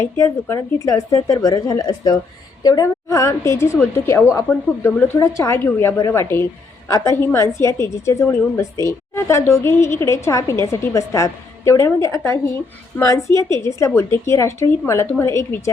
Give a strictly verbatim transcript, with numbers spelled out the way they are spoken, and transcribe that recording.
साहित्य दुकानात घेतलं असतं तर बरं झालं असतं. तेवढ्या हा तेजस बोलतो की अहो, आपण खूप दमलो, थोडा चहा घेऊया, बरं वाटेल. आता ही मानसी या तेजसच्या जवळ येऊन बसते. आता दोघेही इकडे चहा पिण्यासाठी बसतात. तेवढ्यामध्ये आता ही मानसी या तेजसला बोलते की राष्ट्रहित, मला तुम्हाला एक विचार.